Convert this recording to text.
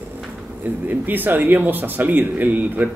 Empieza, diríamos, a salir el